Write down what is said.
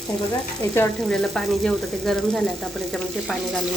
हे बघा, याच्यावर ठेवलेलं पाणी जे होतं ते गरम झालं. आता आपण याच्यामध्ये ते पाणी घालून.